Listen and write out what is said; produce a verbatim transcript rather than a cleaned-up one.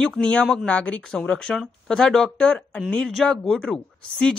સંયુક્ત નિયામક નાગરિક સંરક્ષણ તથા ડોક્ટર નીરજા ગોટરુ સી.